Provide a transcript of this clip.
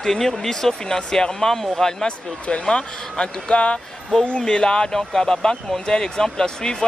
Soutenir biso financièrement, moralement, spirituellement. En tout cas, bowumela. Donc ba Banque mondiale, exemple à suivre.